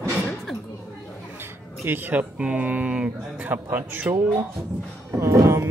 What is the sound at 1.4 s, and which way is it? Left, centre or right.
Speech, right.